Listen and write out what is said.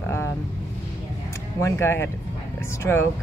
One guy had a stroke.